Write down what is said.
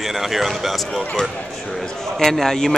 Being out here on the basketball court. Sure is. And you